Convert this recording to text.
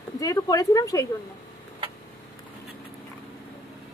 যেহেতু করেছিলাম সেই জন্য।